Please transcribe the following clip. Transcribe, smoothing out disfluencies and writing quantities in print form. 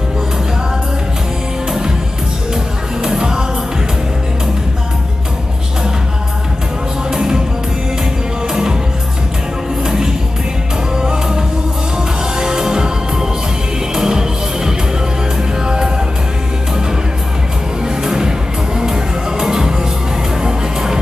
Acaba aqui. Será que vale a pena eu tentar te conquistar? Eu não sou nenhum bandido, só quero que fiques comigo. Eu não consigo, eu melhor amigo.